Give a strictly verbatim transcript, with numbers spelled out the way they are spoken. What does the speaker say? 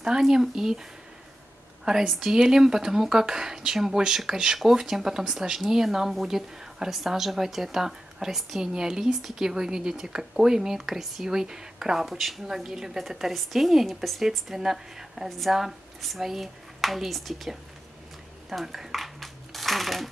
Достанем и разделим, потому как чем больше корешков, тем потом сложнее нам будет рассаживать это растение. Листики, вы видите, какой имеет красивый крап. Очень многие любят это растение непосредственно за свои листики. Так, пробуем.